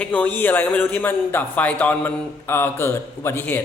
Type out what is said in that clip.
คโนโลยีอะไรก็ไม่รู้ที่มันดับไฟตอนมันเกิดอุบัติเหตุ